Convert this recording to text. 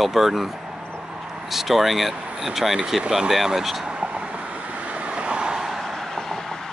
Burden storing it and trying to keep it undamaged.